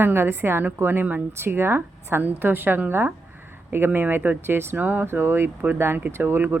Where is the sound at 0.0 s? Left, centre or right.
Right.